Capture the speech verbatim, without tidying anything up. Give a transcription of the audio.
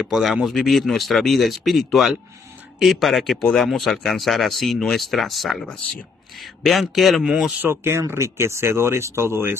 Podamos vivir nuestra vida espiritual y para que podamos alcanzar así nuestra salvación. Vean qué hermoso, qué enriquecedor es todo esto.